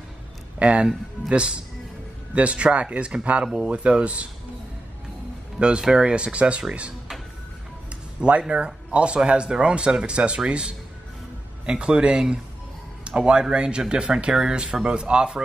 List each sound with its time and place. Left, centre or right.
0.6 s speech: right
5.6 s speech: centre
8.2 s speech: right